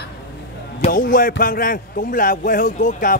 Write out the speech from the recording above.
Dẫu quê Phan Rang cũng là quê hương của cà.